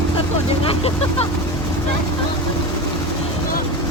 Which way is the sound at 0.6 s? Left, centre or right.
Centre.